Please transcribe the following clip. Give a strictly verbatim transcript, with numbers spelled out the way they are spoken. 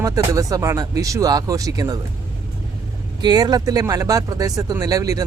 ദിവസമാണ് വിഷു ആഘോഷിക്കുന്നത്. കേരളത്തിലെ മലബാർ പ്രദേശത്ത് നിലവിലിരുന്ന.